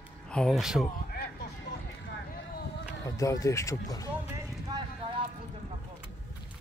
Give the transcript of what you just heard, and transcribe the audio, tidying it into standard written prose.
A ovo su odavde iščupali.